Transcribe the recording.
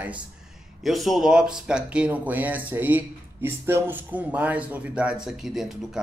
Eu sou o Lopes, para quem não conhece aí, estamos com mais novidades aqui dentro do canal.